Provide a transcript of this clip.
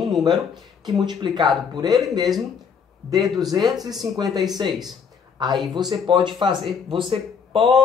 Número que multiplicado por ele mesmo dê 256. Aí você pode fazer, você